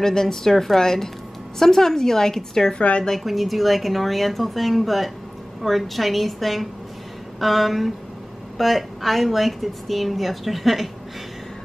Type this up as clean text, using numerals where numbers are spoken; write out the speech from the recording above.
Than stir-fried. Sometimes you like it stir-fried, like when you do like an Oriental thing, or a Chinese thing. But I liked it steamed yesterday.